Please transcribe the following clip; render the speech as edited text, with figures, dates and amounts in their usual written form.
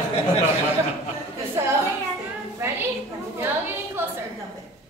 So, ready? Now getting closer.